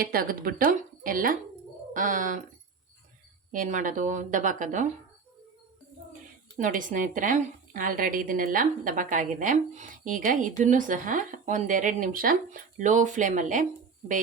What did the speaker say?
ತೆಗೆದ್ಬಿಟ್ಟು ಎಲ್ಲ ಏನು ಮಾಡೋದು, ದಬಾಕೋದು. ನೋಡಿ ಸ್ನೇಹಿತರೆ, ಆಲ್ರೆಡಿ ಇದನ್ನೆಲ್ಲ ದಬಾಕಾಗಿದೆ. ಈಗ ಇದನ್ನು ಸಹ ಒಂದೆರಡು ನಿಮಿಷ ಲೋ ಫ್ಲೇಮಲ್ಲೇ.